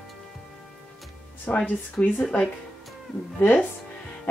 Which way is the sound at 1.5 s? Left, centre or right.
Left.